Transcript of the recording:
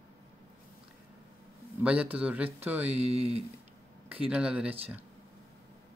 Vaya todo recto y gira a la derecha.